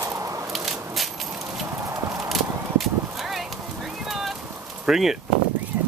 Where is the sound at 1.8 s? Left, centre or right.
Right.